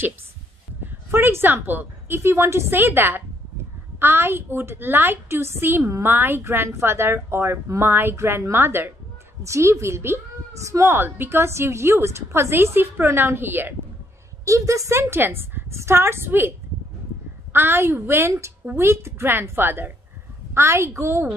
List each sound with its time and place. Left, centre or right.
1.1 s a woman's voice: right
10.9 s a woman's voice: right
14.4 s a woman's voice: right